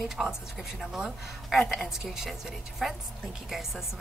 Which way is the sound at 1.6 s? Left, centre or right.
Centre.